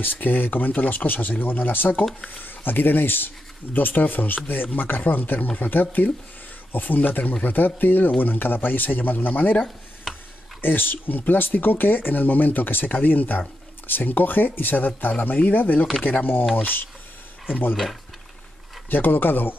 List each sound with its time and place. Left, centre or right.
0.0 s speech: left
10.1 s tick-tock: centre
10.6 s speech: left
18.9 s speech: left